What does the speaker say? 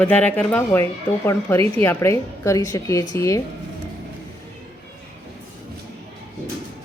વધારા કરવા હોય તો પણ ફરીથી આપણે કરી શકીએ છીએ.